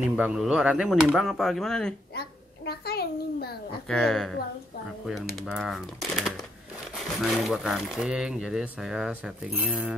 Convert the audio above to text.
Nimbang dulu. Ranting mau nimbang apa gimana nih? Raka yang nimbang. Oke, aku yang nimbang. Oke. Karena ini buat ranting, jadi saya settingnya.